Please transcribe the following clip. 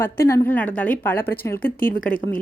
10 நன்மைகள் நடந்தாலே பல பிரச்சனைகளுக்கு தீர்வு கிடைக்கும்.